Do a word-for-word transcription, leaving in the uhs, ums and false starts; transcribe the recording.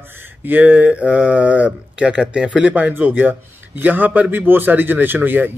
ये आ, क्या कहते हैं, फिलिपाइंस हो गया, यहाँ पर भी बहुत सारी जनरेशन हुई है।